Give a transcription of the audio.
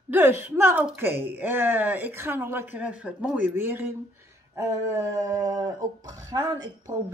Dus, maar oké, ik ga nog lekker even het mooie weer in. Op gaan. Ik probeer.